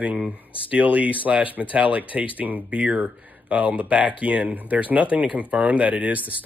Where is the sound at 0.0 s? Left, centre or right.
Right.